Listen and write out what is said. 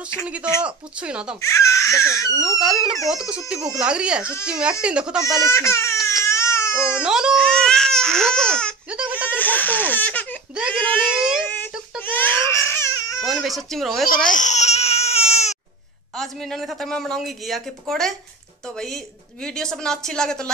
सुन की तो पूछो ही ना तुम। देखो, नू कहा भी मैंने बहुत कसूती भूख लाग रही है सच्ची में। एक्टिंग देखो तुम पहले इसकी। ओ नोनू, भूख, ये देख बेटा तेरी फोटो देख नोनी, टुक टुक। कौन भाई सच्ची में रोए तो भाई। आज मेरी ननद खातर मैं बनाऊंगी घिया के पकौड़े। तो भाई वीडियो सबने अच्छी लगे तो।